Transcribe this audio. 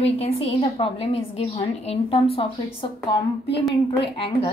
We can see the problem is given in terms of its complementary angle.